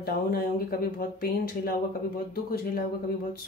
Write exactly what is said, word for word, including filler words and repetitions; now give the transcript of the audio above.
Down आए होंगे, कभी बहुत पेन झेला होगा, कभी बहुत दुख झेला होगा, कभी बहुत।